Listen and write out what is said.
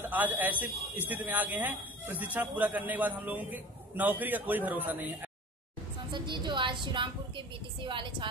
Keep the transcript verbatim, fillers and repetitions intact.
आज ऐसे स्थिति में आ गए हैं, प्रशिक्षण पूरा करने के बाद हम लोगों की नौकरी का कोई भरोसा नहीं है। संसद जी, जो आज श्रीरामपुर के बीटीसी वाले छात्र।